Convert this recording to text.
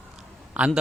அந்த